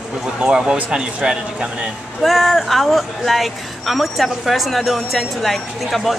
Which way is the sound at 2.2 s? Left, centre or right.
Centre.